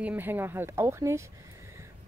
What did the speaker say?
Im Hänger halt auch nicht.